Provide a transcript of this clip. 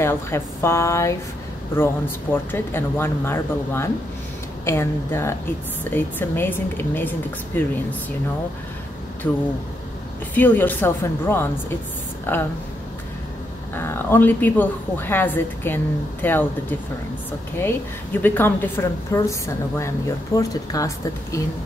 Have 5 bronze portrait and 1 marble one, and it's amazing, amazing experience, you know, to feel yourself in bronze. It's only people who has it can tell the difference, okay? You become different person when your portrait casted in